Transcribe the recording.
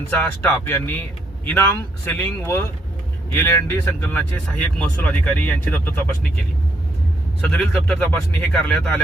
यांचा स्टाफ यांनी इनाम सेलिंग व LND संकलनाचे सहाय्यक महसूल अधिकारी यांची दप्तर तपासणी केली. सदरील दप्तर तपासणी हे कार्यालयात आल्या.